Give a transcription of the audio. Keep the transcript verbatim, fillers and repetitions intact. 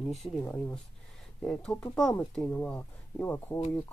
に種類があります。で、トップパームっていうのは、要はこういう。